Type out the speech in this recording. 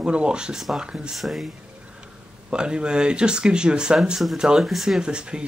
I'm going to watch this back and see. But anyway, it just gives you a sense of the delicacy of this piece.